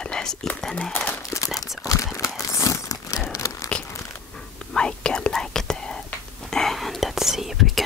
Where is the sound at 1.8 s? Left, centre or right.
Left.